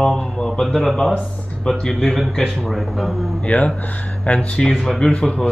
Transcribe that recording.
Bandar Abbas, but you live in Qeshm right now. Yeah, and she is my beautiful host.